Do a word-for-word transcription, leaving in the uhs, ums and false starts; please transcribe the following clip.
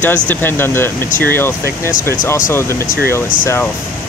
It does depend on the material thickness, but it's also the material itself.